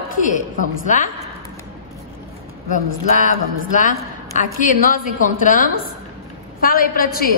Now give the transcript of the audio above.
O que é? Vamos lá? Vamos lá, vamos lá. Aqui nós encontramos. Fala aí pra tia.